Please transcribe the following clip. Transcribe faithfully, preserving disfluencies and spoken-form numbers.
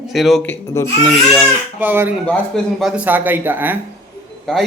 சரி, ஓகே, அது ஒரு சின்ன வீடியோ. அப்பா பாருங்க, வாஷ் பேசன் பார்த்து ஷாக் ஆகிட்டான். காய்.